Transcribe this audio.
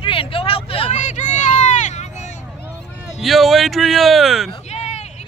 Adrian, go help him. Yo, Adrian! Yo, Adrian! Yay!